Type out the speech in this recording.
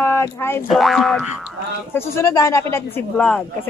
Hi, Vlog. Sa susunod, hahanapin natin si Vlog. Kasi